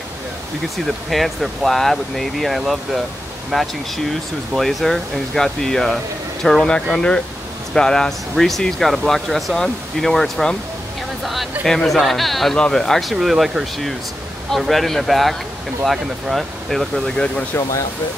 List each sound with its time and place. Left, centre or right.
0.8 s speech: centre
11.6 s speech: centre
17.1 s speech: centre
17.6 s speech: left